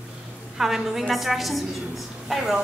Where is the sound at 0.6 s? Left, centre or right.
Centre.